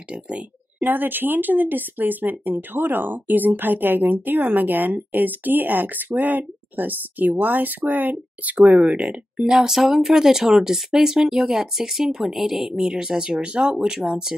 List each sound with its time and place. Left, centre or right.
0.1 s a woman's voice: right
0.8 s speech: right
8.5 s speech: right
8.9 s speech: centre